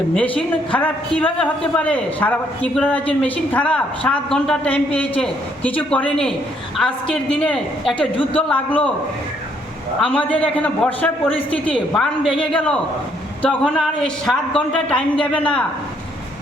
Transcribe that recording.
Machine খারাপ কিভাবে হতে পারে? সারা ত্রিপুরা রাজ্যের মেশিন খারাপ, 7 ঘন্টা টাইম পেয়েছে, কিছু করেনি। আজকের দিনে একটা যুদ্ধ লাগলো, আমাদের এখানে বর্ষার পরিস্থিতি, বান ভেঙে গেল, তখন আর এই 7 ঘন্টা টাইম দেবে না।